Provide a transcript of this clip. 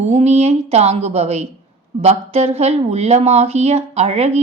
பூமியைத் தாங்குபவை. பக்தர்கள் உள்ளமாகிய அழகிய.